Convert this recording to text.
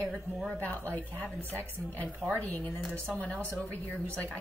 Cared more about like having sex and partying, and then there's someone else over here who's like, I